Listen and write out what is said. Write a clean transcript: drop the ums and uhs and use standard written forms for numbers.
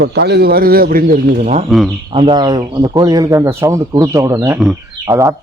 இப்போ கழுகு வருது அப்படின்னு தெரிஞ்சதுன்னா அந்த அந்த கோழிகளுக்கு அந்த சவுண்டு கொடுத்த உடனே அது.